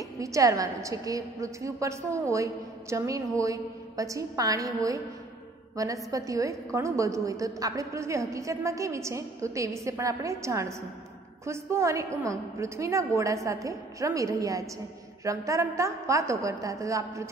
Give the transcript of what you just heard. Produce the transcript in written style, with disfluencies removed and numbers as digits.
વિચારવાનું છે કે પૃથ્વી ઉપર શું હોય? જમીન હોય, પછી પાણી હોય, વનસ્પતિ હોય, ઘણું બધું હોય. તો આપણે પૃથ્વી હકીકતમાં કેવી છે, તો તે વિશે પણ આપણે જાણશું. ખુશ્બુ અને ઉમંગ પૃથ્વીના ગોળા સાથે રમી રહ્યા છે. રમતા રમતા વાતો કરતા હતા. તો આ પૃથ્વી.